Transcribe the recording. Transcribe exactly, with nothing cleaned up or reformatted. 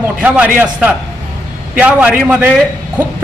मोठ्या वारी असतात, त्या वारीमध्ये खूप.